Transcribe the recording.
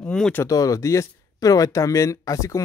Mucho todos los días, pero también así como.